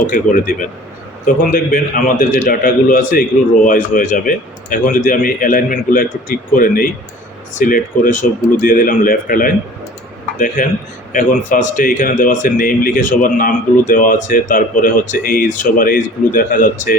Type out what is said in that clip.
ওকে করে দিবেন। তখন দেখবেন আমাদের যে ডাটাগুলো আছে এগুলো রো ওয়াইজ হয়ে যাবে। এখন যদি আমি অ্যালাইনমেন্টগুলো একটু ঠিক করে নেই, সিলেক্ট করে সবগুলো দিয়ে দিলাম লেফট অ্যালাইন। দেখেন এখন ফার্স্টে এখানে দেওয়া আছে নেম লিখে সবার নামগুলো দেওয়া আছে, তারপরে হচ্ছে এইজ, সবার এইজগুলো দেখা যাচ্ছে।